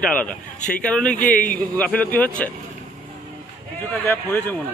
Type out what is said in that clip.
আলাদা, সেই কারণে কি এই গাফিলতি হচ্ছে? কিছুটা গ্যাপ হয়েছে মনে হয়।